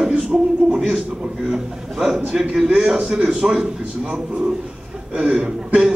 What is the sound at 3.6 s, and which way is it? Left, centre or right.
A man's voice, right.